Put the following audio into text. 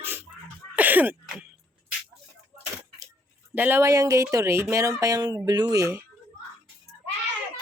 Dalawa yung Gatorade. Meron pa yung blue eh.